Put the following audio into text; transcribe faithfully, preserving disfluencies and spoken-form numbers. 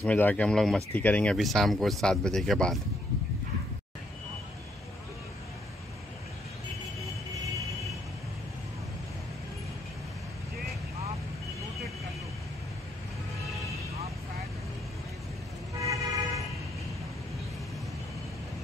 इसमें जाके हम लोग मस्ती करेंगे अभी शाम को सात बजे के बाद।